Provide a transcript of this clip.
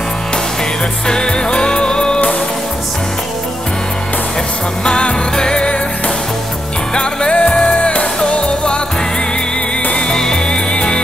Mi deseo es amarte y darme todo a ti.